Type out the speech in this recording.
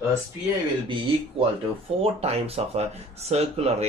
A sphere will be equal to 4 times of a circular.